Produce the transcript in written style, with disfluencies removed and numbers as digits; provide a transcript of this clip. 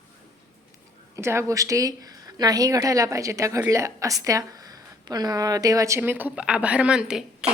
ज्या गोष्टी नाही घडायला पाहिजे त्या घडल्या असत्या, पण देवाचे मी खूप आभार मानते की.